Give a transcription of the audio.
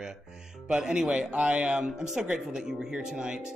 But anyway, I'm so grateful that you were here tonight.